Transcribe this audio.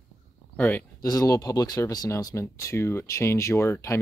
All right, this is a little public service announcement to change your timing.